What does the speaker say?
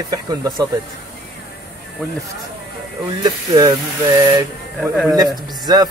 كيف احكوا انبسطت؟ ولفت. ولفت بزاف.